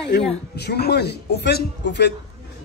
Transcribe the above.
Ewo, je mange. Au fait.